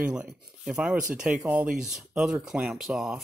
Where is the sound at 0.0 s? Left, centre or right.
Centre.